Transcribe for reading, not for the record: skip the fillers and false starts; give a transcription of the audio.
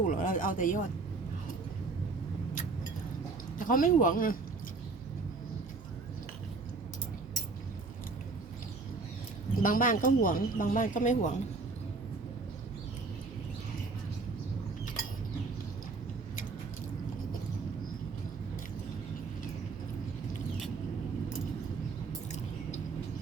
กหรอกเราเอาแต่ยอด แต่เขาไม่หวงอะ บางบ้านก็หวง บางบ้านก็ไม่หวง